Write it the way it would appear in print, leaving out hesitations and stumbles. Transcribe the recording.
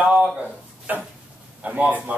Dog. I'm off my.